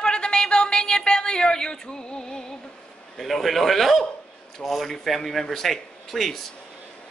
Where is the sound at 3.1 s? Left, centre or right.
Centre.